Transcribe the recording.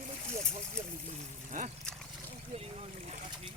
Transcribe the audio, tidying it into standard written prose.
ฮะ